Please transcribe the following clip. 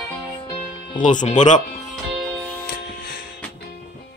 Blow some wood up.